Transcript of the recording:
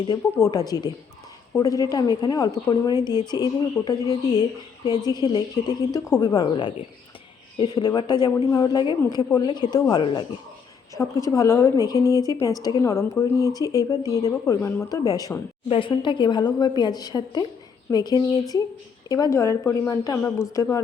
দেবো গোটা জিরে। গোটা জিরেটা আমি এখানে অল্প পরিমাণে দিয়েছি। এইভাবে গোটা জিরে দিয়ে পেঁয়াজি খেলে খেতে কিন্তু খুবই ভালো লাগে। এর ফ্লেভারটা যেমনই ভালো লাগে, মুখে পড়লে খেতেও ভালো লাগে। সব কিছু ভালোভাবে মেখে নিয়েছি, পেঁয়াজটাকে নরম করে নিয়েছি। এইবার দিয়ে দেবো পরিমাণ মতো বেসন। বেসনটাকে ভালোভাবে পেঁয়াজের সাথে মেখে নিয়েছি। এবার জলের পরিমাণটা আমরা বুঝতে পারব।